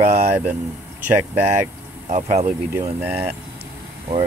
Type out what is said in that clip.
And check back. I'll probably be doing that. Or